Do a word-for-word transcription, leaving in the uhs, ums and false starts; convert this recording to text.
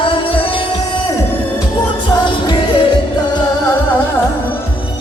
못 참겠다.